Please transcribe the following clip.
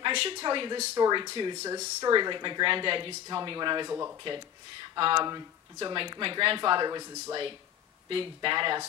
I should tell you this story too. So this story, like my granddad used to tell me when I was a little kid. So my grandfather was this like big badass.